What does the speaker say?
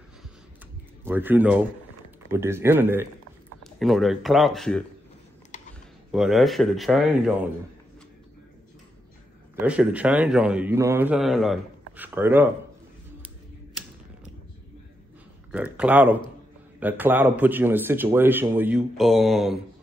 But you know, with this internet, you know, that clout shit. Well, that shit'll change on you. That shit'll change on you, you know what I'm saying? Like, straight up. That clout will put you in a situation where you